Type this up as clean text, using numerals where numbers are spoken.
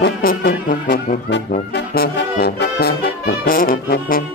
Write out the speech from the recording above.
(no speech)